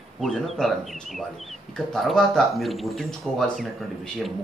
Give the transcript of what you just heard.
పూజను ప్రారంభించుకోవాలి. ఇక తర్వాత మీరు గుర్తుంచుకోవాల్సినటువంటి విషయం.